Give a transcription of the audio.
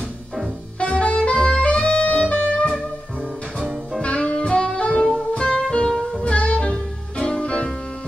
(no speech)